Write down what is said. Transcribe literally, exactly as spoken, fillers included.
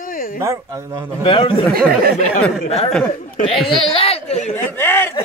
Verde. No, no. Verde. Verde.